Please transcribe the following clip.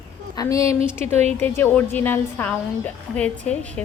আমি এই মিষ্টি তৈরিতে যে অরিজিনাল সাউন্ড হয়েছে সে।